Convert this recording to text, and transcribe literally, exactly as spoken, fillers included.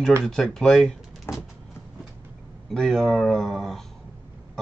Georgia Tech play. They are uh,